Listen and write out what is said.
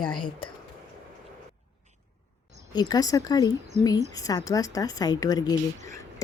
आहेत. एका सकाळी मी 7 वाजता साईटवर गेले.